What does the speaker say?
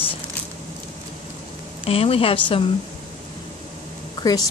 And we have some crisp